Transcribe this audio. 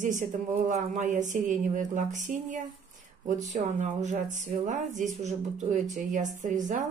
Здесь это была моя сиреневая глоксинья. Вот все, она уже отцвела. Здесь уже эти я срезала.